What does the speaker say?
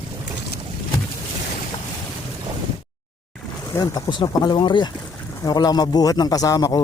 Yan, tapos na pangalawang area. Ayoko lang mabuhat ng kasama ko.